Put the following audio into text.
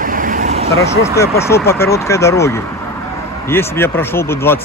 Хорошо, что я пошел по короткой дороге. Если бы я прошел бы 20